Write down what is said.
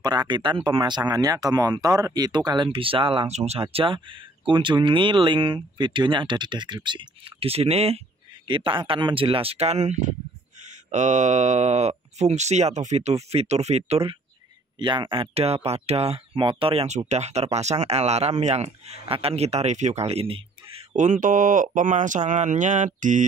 Perakitan pemasangannya ke motor itu kalian bisa langsung saja kunjungi link videonya ada di deskripsi. Di sini kita akan menjelaskan fungsi atau fitur-fitur yang ada pada motor yang sudah terpasang alarm yang akan kita review kali ini. Untuk pemasangannya di